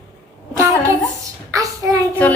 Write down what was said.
কালকে আসসালামু।